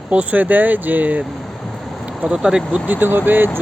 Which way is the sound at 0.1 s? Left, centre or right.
Right.